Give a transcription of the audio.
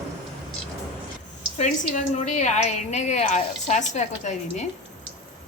Friends, ಇವಾಗ ನೋಡಿ, ಆ ಎಣ್ಣೆಗೆ ಸಾಸಿವೆ ಹಾಕೋತಾ ಇದ್ದೀನಿ.